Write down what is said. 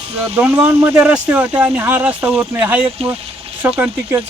दोन गावांमध्ये रस्ते होते आणि हा रस्ता होत नाही, हा एक शोकांतिकेचा.